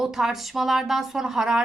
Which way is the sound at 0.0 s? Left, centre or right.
Centre.